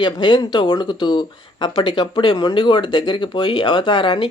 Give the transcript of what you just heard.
భయంతో వణుకుతూ అప్పటికప్పుడే మొండిగోడ దగ్గరికి పోయి అవతారాన్ని.